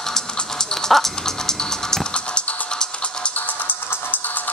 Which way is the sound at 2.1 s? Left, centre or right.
Left.